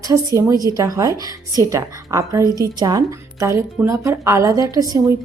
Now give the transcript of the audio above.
সেমই যেটা হয় সেটা আপনারা যদি চান তাহলে কুনাফার আলাদা একটা সেমই।